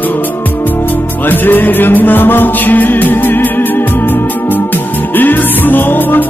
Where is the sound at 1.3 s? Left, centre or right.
Left.